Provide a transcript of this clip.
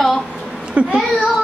Hello.